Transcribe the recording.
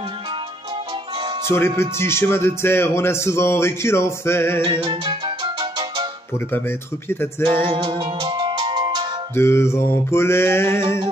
Sur les petits chemins de terre, on a souvent vécu l'enfer. Pour ne pas mettre pied à terre devant Paulette.